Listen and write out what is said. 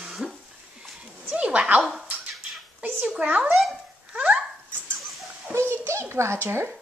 Gee, wow. Is you growling? Huh? What do you think, Roger?